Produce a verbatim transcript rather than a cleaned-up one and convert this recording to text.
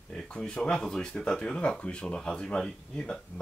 えー、勲章が付随してたというのが勲章の始まりにな。